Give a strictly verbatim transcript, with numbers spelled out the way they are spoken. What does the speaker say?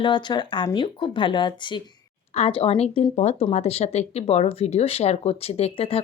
আছো আর আমিও খুব ভালো আছি। আজ অনেক দিন পর তোমাদের সাথে একটি বড় ভিডিও শেয়ার করছি, দেখতে থাকো।